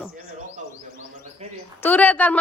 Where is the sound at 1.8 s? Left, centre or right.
Centre.